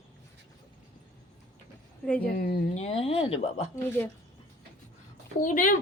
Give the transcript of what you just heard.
এই যে। রে বাবা। এই যে। ওরে।